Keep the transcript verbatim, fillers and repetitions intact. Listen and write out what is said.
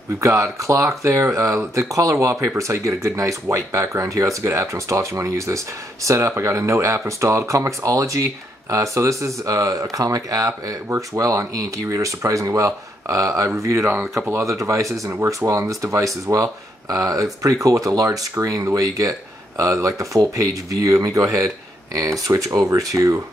We've got a clock there. Uh, the color wallpaper is how you get a good, nice white background here. That's a good app to install if you want to use this setup. I got a note app installed. Comixology. Uh, so this is a, a comic app. It works well on e-ink e-reader surprisingly well. Uh, I reviewed it on a couple other devices, and it works well on this device as well. Uh, it's pretty cool with the large screen, the way you get uh, like the full page view. Let me go ahead and switch over to